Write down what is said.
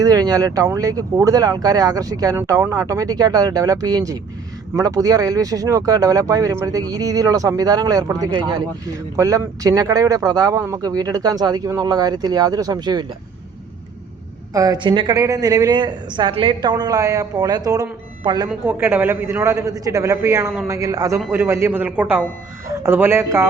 കഴിഞ്ഞാൽ ടൗണിലേക്ക് കൂടുതൽ ആൾക്കാരെ ആകർഷിക്കാനും ടൗൺ ഓട്ടോമാറ്റിക്കായിട്ട് അത് ഡെവലപ്പ് ചെയ്യുകയും ചെയ്യും. നമ്മുടെ പുതിയ റെയിൽവേ സ്റ്റേഷനും ഒക്കെ ഡെവലപ്പായി വരുമ്പോഴത്തേക്ക് ഈ രീതിയിലുള്ള സംവിധാനങ്ങൾ ഏർപ്പെടുത്തി കഴിഞ്ഞാൽ കൊല്ലം ചിന്നക്കടയുടെ പ്രതാപം നമുക്ക് വീണ്ടെടുക്കാൻ സാധിക്കുമെന്നുള്ള കാര്യത്തിൽ യാതൊരു സംശയവുമില്ല. ചിന്നക്കടയുടെ നിലവിലെ സാറ്റലൈറ്റ് ടൗണുകളായ പോളയത്തോടും പള്ളിമുക്കും ഒക്കെ ഇതിനോടനുബന്ധിച്ച് ഡെവലപ്പ് ചെയ്യുകയാണെന്നുണ്ടെങ്കിൽ അതും ഒരു വലിയ മുതൽക്കൂട്ടാവും. അതുപോലെ.